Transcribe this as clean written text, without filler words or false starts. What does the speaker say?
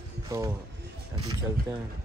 तो अभी चलते हैं।